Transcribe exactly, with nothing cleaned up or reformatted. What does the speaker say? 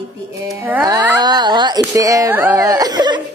T M. Ah, ah, A T M. Ah.